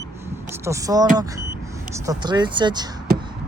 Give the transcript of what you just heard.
140, 130.